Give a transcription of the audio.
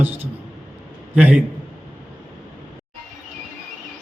ఆశిస్తున్నాం. జై హింద్.